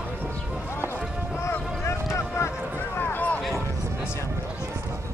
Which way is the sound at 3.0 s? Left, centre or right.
Left.